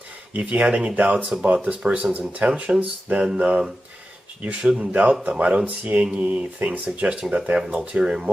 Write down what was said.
If you had any doubts about this person's intentions, then you shouldn't doubt them. I don't see anything suggesting that they have an ulterior